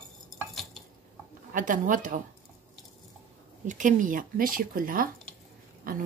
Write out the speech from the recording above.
عاد نوضعوا الكمية ماشي كلها.